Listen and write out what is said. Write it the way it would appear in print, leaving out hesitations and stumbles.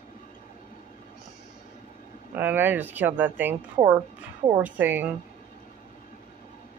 And I just killed that thing. Poor, poor thing.